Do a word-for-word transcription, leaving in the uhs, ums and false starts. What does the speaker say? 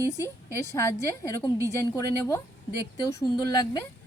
নিয়েছি, এর সাহায্যে এরকম ডিজাইন করে নেব, দেখতেও সুন্দর লাগবে।